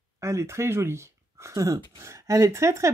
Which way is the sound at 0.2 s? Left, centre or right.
Right.